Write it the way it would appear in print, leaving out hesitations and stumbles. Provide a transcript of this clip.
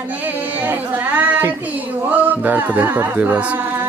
Direct दे कर दे बस।